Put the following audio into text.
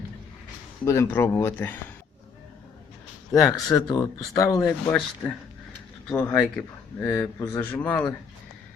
Будемо пробувати. Так, все то от поставили, як бачите. Тут гайки позажимали.